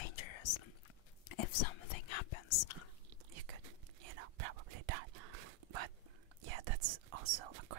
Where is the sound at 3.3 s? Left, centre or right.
Right.